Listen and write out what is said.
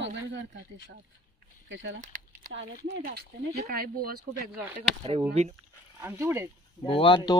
मगर करतात ते साफ. कशाला? चालत नाही, जास्त नाही. ते काय बोवाज खूप एक्झॉटिक असतात. अरे उभी. आमचे कुठे आहेत? गोवा तो.